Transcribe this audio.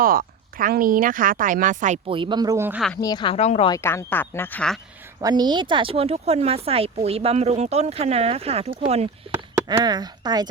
ครั้งนี้นะคะต่ายมาใส่ปุ๋ยบำรุงค่ะนี่ค่ะ ร่องรอยการตัดนะคะ วันนี้จะชวนทุกคนมาใส่ปุ๋ยบำรุงต้นคะน้าค่ะ ทุกคน ต่าย